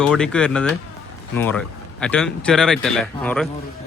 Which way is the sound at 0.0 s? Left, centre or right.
Centre.